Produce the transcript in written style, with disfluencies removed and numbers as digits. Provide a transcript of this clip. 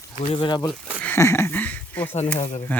ঘুরে বেড়াবো পৌঁছানো হয়ে যাবে।